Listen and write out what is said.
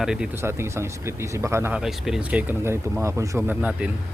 Dito sa ating isang split AC, baka nakaka-experience kayo ng ganito mga consumer natin.